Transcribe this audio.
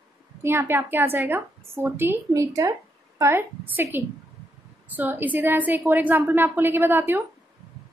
तो यहाँ पे आपके आ जाएगा 40 मीटर पर सेकेंड। सो इसी तरह से एक और एग्जांपल मैं आपको लेके बताती हूँ।